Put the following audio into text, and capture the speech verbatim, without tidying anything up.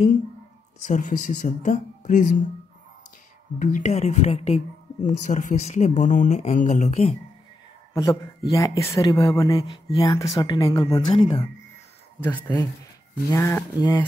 Surfaces of the prism. दुईटा refractive सर्फेसले बनाउने angle हो के। मतलब यहाँ यसरी भयो भने यहाँ त सर्टेन एङ्गल बन्छ नि त। जस्तै यहाँ यहाँ।